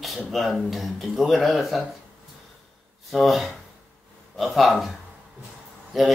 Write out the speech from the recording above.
Men det går väl översatt. Så, vad fan. Jag